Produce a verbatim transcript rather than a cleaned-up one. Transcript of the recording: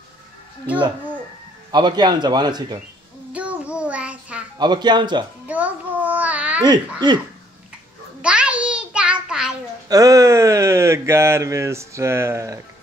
ल, अब के आउँछ भन छिटो। अब के आउँछ? ए ए ए garbage truck.